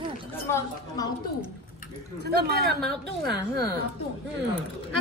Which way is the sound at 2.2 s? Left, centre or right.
Right.